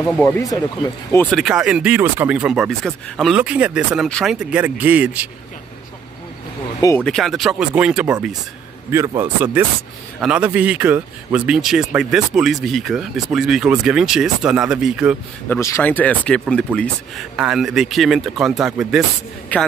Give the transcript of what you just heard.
From Berbice or they're coming? Oh, so the car indeed was coming from Berbice, because I'm looking at this and I'm trying to get a gauge. Oh, the canter truck was going to Berbice. Beautiful. So this, another vehicle was being chased by this police vehicle. This police vehicle was giving chase to another vehicle that was trying to escape from the police, and they came into contact with this